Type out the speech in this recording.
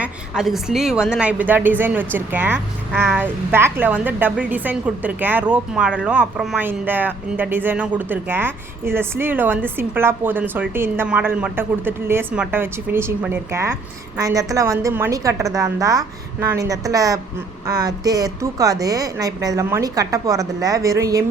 அதுக்கு ஸ்லீவ் வந்து நான் இப்படி தான் டிசைன் வச்சுருக்கேன். பேக்கில் வந்து டபுள் டிசைன் கொடுத்துருக்கேன். ரோப் மாடலும் அப்புறமா இந்த டிசைனும் கொடுத்துருக்கேன். இதில் ஸ்லீவில் வந்து சிம்பிளாக போகுதுன்னு சொல்லிட்டு இந்த மாடல் மட்டும் கொடுத்துட்டு லேஸ் மட்டும் வச்சு ஃபினிஷிங் பண்ணியிருக்கேன். நான் இந்த இடத்துல வந்து மணி கட்டுறதா இருந்தால் நான் இந்த இடத்துல தூக்காது. நான் இப்போ இதில் மணி கட்ட போகிறதில்ல, வெறும்.